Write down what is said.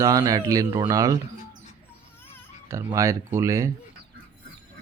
Adeline Ronald তার মায়ের কোলে।